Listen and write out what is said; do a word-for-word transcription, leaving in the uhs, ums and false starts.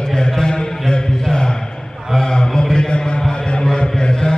Kegiatan yang bisa uh, memberikan manfaat yang luar biasa.